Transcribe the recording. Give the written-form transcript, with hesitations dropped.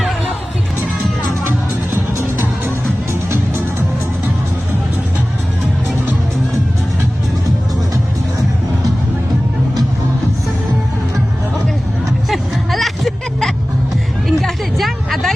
Okay. Ala. Ingga jay, aday.